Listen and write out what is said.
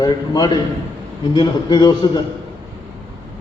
Director ಮಾಡಿ ಹಿಂದಿನ 15 ವರ್ಷದ.